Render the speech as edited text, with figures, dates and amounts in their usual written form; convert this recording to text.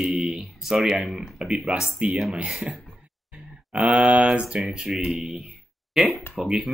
Sorry, I'm a bit rusty. Yeah, my it's 23. Okay, forgive me.